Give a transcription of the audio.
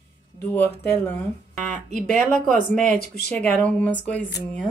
Do hortelã. A Ibela Cosméticos chegaram algumas coisinhas.